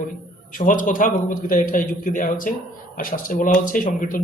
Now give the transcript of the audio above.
সহজ কথা, ভগবদ্গীতায় এটাই যুক্তি দেওয়া হচ্ছে। আর শাস্ত্রে বলা হচ্ছে সংকীর্তন।